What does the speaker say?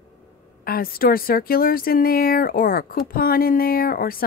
store circulars in there or a coupon in there or